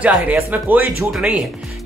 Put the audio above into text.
जाहिर है, इसमें कोई झूठ नहीं है।